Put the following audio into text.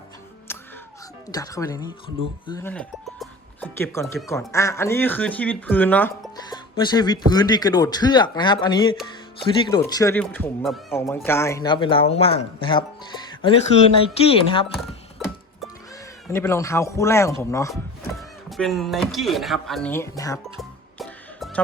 ยัดเข้าไปในนี้คนดูเออนั่นแหละ คือเก็บก่อนเก็บก่อนอ่ะอันนี้คือที่วิดพื้นเนาะ ไม่ใช่วิดพื้นที่กระโดดเชือกนะครับ อันนี้คือที่กระโดดเชือกที่ผมแบบออกกำลังกายนะครับเวลาว่างๆนะครับ อันนี้คือไนกี้นะครับ อันนี้เป็นรองเท้าคู่แรกของผมเนาะ เป็นไนกี้นะครับ อันนี้นะครับ